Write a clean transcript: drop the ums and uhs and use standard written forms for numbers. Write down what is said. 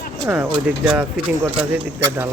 হ্যাঁ, ওই দিকটা ফিটিং করতেছে, এই দিকটা ঢালাই।